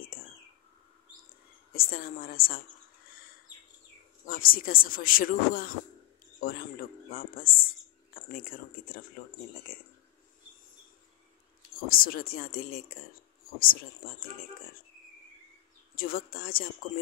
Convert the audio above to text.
था। इस तरह हमारा साथ वापसी का सफ़र शुरू हुआ और हम लोग वापस अपने घरों की तरफ लौटने लगे, खूबसूरत यादें लेकर, खूबसूरत बातें लेकर। जो वक्त आज आपको।